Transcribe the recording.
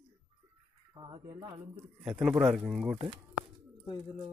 பாதியெல்லாம் அழிஞ்சிருச்சு. எத்தனை புறா இருக்குங்க கூட்டு? இப்போ இதில்.